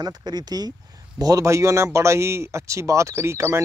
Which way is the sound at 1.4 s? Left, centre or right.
Right.